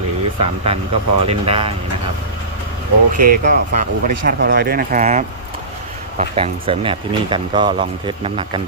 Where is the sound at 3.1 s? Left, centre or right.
Right.